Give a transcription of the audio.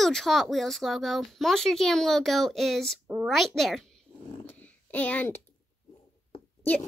Huge Hot Wheels logo. Monster Jam logo is right there. And yeah,